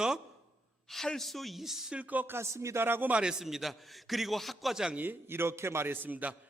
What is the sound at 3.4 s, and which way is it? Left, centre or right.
A man's voice, centre.